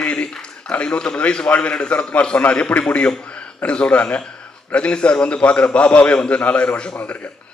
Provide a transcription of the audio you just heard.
எழுதி நாளைக்கு 150 வயசு வாழ்வேன் என்று சரத்குமார் சொன்னார், எப்படி முடியும் அப்படின்னு சொல்கிறாங்க. ரஜினி சார் வந்து பார்க்குற பாபாவே வந்து 4000 வருஷம் வாழ்ந்திருக்கார்.